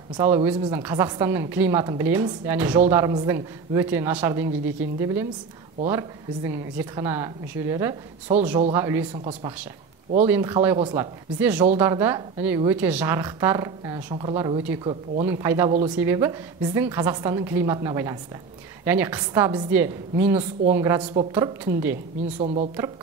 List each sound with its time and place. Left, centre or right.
0.2 s a woman's voice: centre
21.0 s speech: centre
21.3 s a woman's voice: centre
22.4 s speech: right